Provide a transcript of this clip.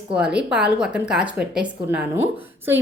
పాలు పక్కన కాచి పెట్టేసుకున్నాను. సో.